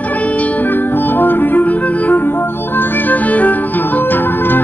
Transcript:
(no speech)